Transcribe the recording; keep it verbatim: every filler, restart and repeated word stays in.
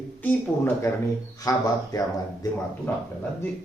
ती पूर्ण करणे हा भाग त्या माध्यमातून आपल्याला.